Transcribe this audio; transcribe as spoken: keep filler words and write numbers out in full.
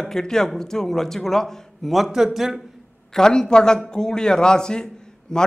கெட்டியாக கொடுத்து உங்களை வச்சுக்கணும். மொத்தத்தில் கண்படக்கூடிய ராசி.